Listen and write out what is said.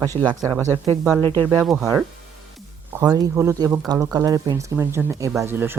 পাশে লাক্সারা বাসের ফেক বারলাইটের ব্যবহার। খয়েরি, হলুদ এবং কালো কালারের পেন্ট স্কিমের জন্য এই বাসগুলো।